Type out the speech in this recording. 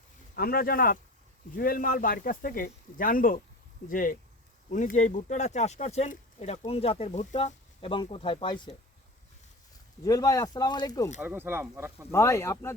আমরা জনাব জুয়েল মাল বাড়ির কাছ থেকে জানবো যে উনি যে এই ভুট্টাটা চাষ করছেন এটা কোন জাতের ভুট্টা এবং কোথায় পাইছে। জুয়েল ভাই, আসসালামু আলাইকুম। ওয়ালাইকুম সালাম। ভাই, আপনার